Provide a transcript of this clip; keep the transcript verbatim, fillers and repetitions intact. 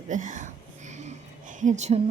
এর জন্য।